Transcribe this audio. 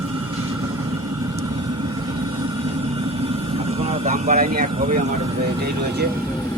আমি কোনো দাম বাড়াইনি, একভাবেই আমার এটাই রয়েছে।